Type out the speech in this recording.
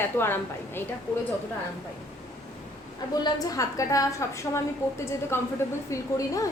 এত আরাম পাই না, এটা পরে যতটা আরাম পাই। আর বললাম যে হাত কাটা সবসময় আমি পরতে যেতে কমফোর্টেবল ফিল করি না।